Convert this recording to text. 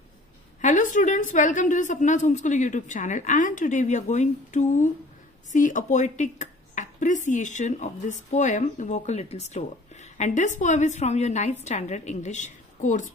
Hello students, welcome to the Sapna's Homeschooling YouTube channel, and today we are going to see a poetic appreciation of this poem, Walk a Little Slower. And this poem is from your 9th standard English course.